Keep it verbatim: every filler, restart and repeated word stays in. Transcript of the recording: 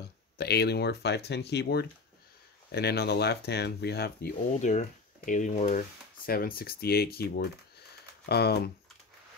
The Alienware five ten keyboard, and then on the left hand we have the older Alienware seven sixty-eight keyboard. Um,